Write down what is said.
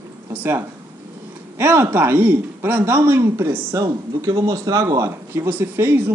Tá certo? Ela tá aí para dar uma impressão do que eu vou mostrar agora. Que você fez.